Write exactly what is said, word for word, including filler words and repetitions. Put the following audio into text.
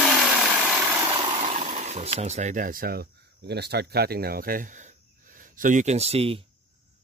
So it sounds like that. So we're gonna start cutting now, okay? So you can see.